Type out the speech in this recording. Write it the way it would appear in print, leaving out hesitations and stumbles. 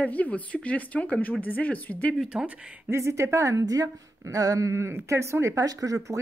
Avis, vos suggestions, comme je vous le disais, je suis débutante. N'hésitez pas à me dire quelles sont les pages que je pourrais